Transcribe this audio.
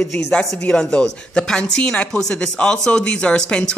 With these, that's the deal on those. The Pantene, I posted this also. These are spend